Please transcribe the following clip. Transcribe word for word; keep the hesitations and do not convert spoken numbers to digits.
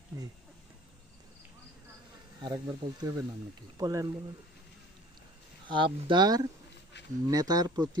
জি। আরেকবার বলতে হবে না নাকি? বলেন বলেন। আবদার নেতার প্রতি।